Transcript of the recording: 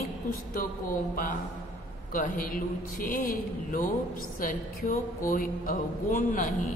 પુસ્તકોમાં કહેલું છે, લોભ સરખ્યો કોઈ અવગુણ નહીં.